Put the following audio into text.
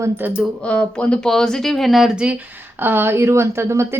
ಒಂದು positive energy ಇರುವಂಥದ್ದು ಮತ್ತು.